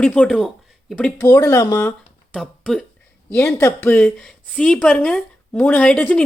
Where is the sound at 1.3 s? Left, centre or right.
Left.